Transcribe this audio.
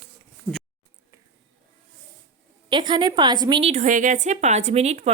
এখানে 5 মিনিট হয়ে গেছে। 5 মিনিট পর।